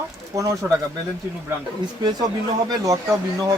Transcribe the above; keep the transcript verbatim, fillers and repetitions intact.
পনেরোশো টাকা। Valentino brand, স্পেসও ভিন্ন হবে, লকটাও ভিন্ন হবে।